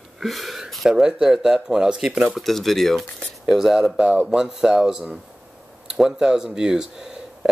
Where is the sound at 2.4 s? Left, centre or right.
Centre.